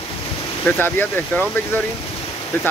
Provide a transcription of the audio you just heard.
به طبیعت احترام بگذاریم. به.